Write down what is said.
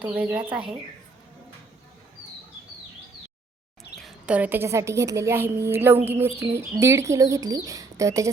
तो वेगळाच आहे. तर त्याच्यासाठी घेतलेली आहे मी लवंगी मिरची, मी 1.5 किलो घेतली. तर त्याच्या.